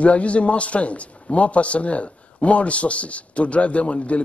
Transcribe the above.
You are using more strength, more personnel, more resources to drive them on a daily.